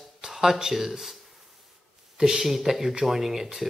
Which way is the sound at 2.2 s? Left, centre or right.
Centre.